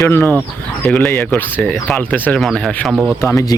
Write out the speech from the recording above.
জন্য এগুলো ইয়ে করছে, পালতেছে মনে হয় সম্ভবত। আমি।